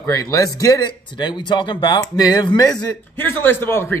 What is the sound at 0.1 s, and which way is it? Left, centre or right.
Speech, left.